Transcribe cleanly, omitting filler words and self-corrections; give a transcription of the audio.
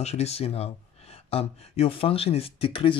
Actually see now, your function is decreases.